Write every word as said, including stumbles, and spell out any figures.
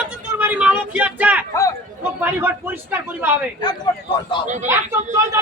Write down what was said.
তোর বাড়ি মালক কি আছে? তোর বাড়ি ঘর পরিষ্কার করিবা হবে। একবার একদম।